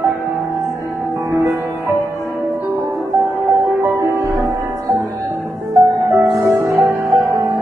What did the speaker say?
(no speech)